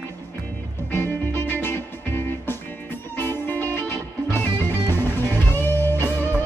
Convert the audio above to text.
(no speech)